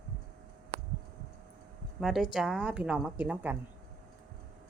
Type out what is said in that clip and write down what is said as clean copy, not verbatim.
มาเด้อจ้าพี่น้องมากินนำกัน